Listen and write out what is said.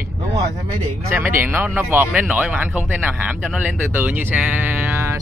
Đúng rồi, xe máy điện. Xe máy điện nó vọt đến nỗi mà anh không thể nào hãm cho nó lên từ từ như xe.